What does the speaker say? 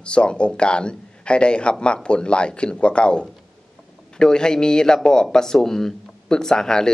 ສອງອົງການໃຫ້ໄດ້ຮັບໝາກຜົນຫຼາຍຂຶ້ນກວ່າເກົ່າ, ໂດຍໃຫ້ມີລະບອບປະຊຸມປຶກສາຫາລື.